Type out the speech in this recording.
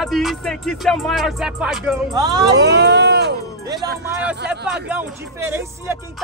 E sei que cê é o maior Zé Pagão. Ai, ele é o maior Zé Pagão, diferencia quem tá.